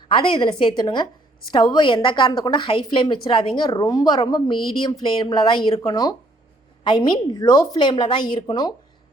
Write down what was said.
அதை இதில் சேர்த்துணுங்க. ஸ்டவ்வை எந்த காரணத்தை கொண்டு ஹை ஃப்ளேம் வச்சிடாதீங்க. ரொம்ப ரொம்ப மீடியம் ஃப்ளேமில் தான் இருக்கணும். ஐ மீன் லோ ஃப்ளேமில் தான் இருக்கணும்.